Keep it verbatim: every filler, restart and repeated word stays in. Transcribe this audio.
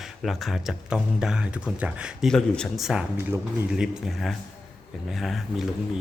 ราคาจับต้องได้ทุกคนจ้ะนี่เราอยู่ชั้น สาม มีลงมีลิฟต์ไงฮะ เห็นไหมฮะ มีลงมี